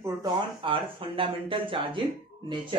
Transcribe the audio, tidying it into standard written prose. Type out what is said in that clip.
Proton are fundamental charge in nature.